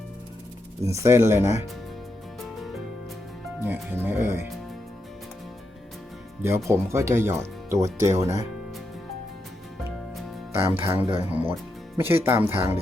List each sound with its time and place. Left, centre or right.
0.9 s speech: centre
3.6 s speech: centre
6.4 s speech: centre
10.6 s speech: centre
10.9 s speech: right
11.3 s speech: centre